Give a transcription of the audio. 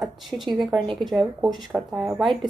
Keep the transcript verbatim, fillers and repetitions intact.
अच्छी चीज़ें करने की जो है वो कोशिश करता है। वाइट।